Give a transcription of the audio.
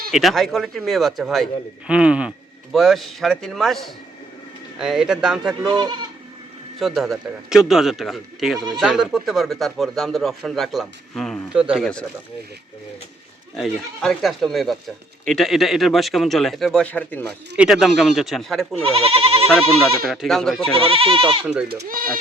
এটা হাই কোয়ালিটির মেয়ে বাচ্চা ভাই। হুম হুম বয়স 3.5 মাস। এটার দাম থাকলো 14,000 টাকা। 14,000 টাকা। ঠিক আছে ভাই, দাম দর করতে পারবে, তারপর দাম দর অপশন রাখলাম। 14,000 টাকা দাম। এই যে আরেকটা আসলো মেয়ে বাচ্চা। এটার বয়স কেমন চলে? এটার বয়স 3.5 মাস। এটার দাম কেমন চাচ্ছেন? 15,500 টাকা ভাই। 15,500 টাকা। ঠিক আছে ভাই, দাম দর করতে পারবে, সীমিত অপশন রইলো।